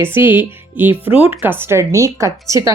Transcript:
ఈ ఫ్రూట్ కస్టర్డ్ని ఖచ్చితంగా.